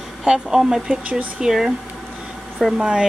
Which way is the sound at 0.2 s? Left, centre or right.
Centre.